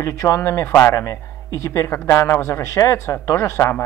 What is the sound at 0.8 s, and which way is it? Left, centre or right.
A man's voice, left.